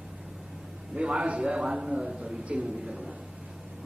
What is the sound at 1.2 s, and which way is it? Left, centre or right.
A man's voice, right.